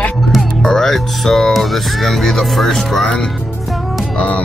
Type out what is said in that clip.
All right, so this is gonna be the first run.